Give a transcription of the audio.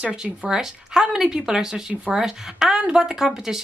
Searching for it, how many people are searching for it, and what the competition